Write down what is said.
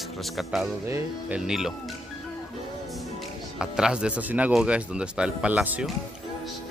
Rescatado de el Nilo. Atrás de esta sinagoga es donde está el palacio.